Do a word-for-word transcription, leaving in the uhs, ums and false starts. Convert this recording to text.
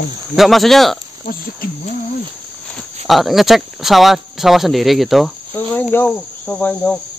Enggak, maksudnya Maksudnya gimana? Ah, ngecek sawah sawah sendiri gitu. Sawah nyong, sawah nyong.